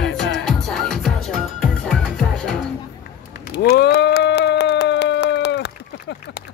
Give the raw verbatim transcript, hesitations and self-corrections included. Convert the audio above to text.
Anti-fragile, anti-fragile. Whoa!